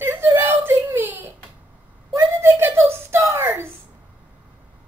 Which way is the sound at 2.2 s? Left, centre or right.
Right.